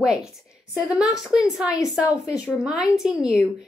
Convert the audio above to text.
Wait. So the masculine's higher self is reminding you